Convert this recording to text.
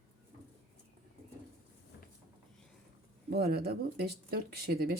Bu arada bu 5 4 kişiye de 5.